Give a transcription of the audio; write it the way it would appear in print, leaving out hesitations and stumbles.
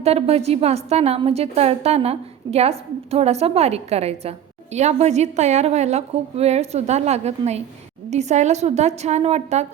तर भजी भाजताना म्हणजे तळताना गॅस थोडासा बारीक करायचा. या भजी तयार व्हायला खूप वेळसुद्धा लागत नाही, दिसायलासुद्धा छान वाटतात.